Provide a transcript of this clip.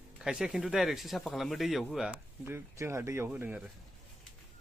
खायसेया खिन्थु डाइरेक्टसो साफा खालामो, दैयाव होआ, खिन्थु जोंहा दैयाव होदों आरो।